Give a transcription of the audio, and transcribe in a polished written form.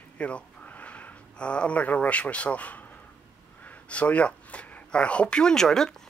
You know, I'm not going to rush myself. So yeah, I hope you enjoyed it.